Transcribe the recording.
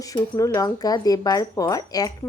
শুকনো লঙ্কা দেবার পর 1